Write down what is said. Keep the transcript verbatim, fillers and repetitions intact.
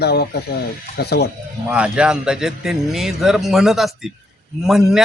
दावा कसा कसा वाटतो? माझ्या अंदाजे त्यांनी जर म्हणत असतील, म्हणण्या.